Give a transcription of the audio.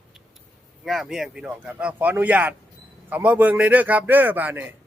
งามแฮงพี่น้องครับ เอา ขออนุญาตเข้ามาเบิ่งในเด้อครับเด้อบาดนี้